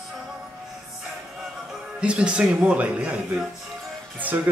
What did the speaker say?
He's been singing more lately, hasn't he? It's so good.